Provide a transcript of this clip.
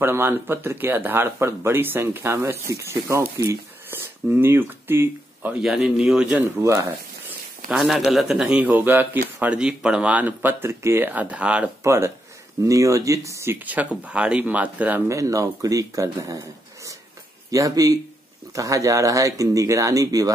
प्रमाण पत्र के आधार पर बड़ी संख्या में शिक्षकों की नियुक्ति यानी नियोजन हुआ है। कहना गलत नहीं होगा कि फर्जी प्रमाण पत्र के आधार पर नियोजित शिक्षक भारी मात्रा में नौकरी कर रहे हैं। यह भी कहा जा रहा है कि निगरानी विभाग।